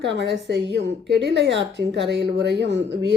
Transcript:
கமழ செய்யும் கெடிலையாற்றின் கரையில் உறையும்.